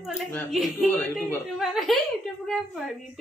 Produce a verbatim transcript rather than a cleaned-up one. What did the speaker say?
YouTuber, YouTuber. YouTuber.